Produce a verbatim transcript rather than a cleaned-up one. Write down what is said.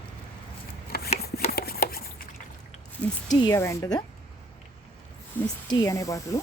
Mist ചെയ്യുക വേണ്ടത്, mist ചെയ്യാനേ പാടുള്ളൂ.